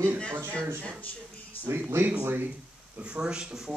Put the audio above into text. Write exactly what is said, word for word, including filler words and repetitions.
And that, Quite seriously. that, that should be Le- Legally, the first, the fourth.